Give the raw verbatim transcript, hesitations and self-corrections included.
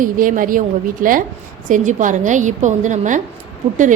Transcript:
இதே மாதிரியே உங்கள் வீட்டில் செஞ்சு பாருங்கள். இப்போ வந்து நம்ம புட்டு.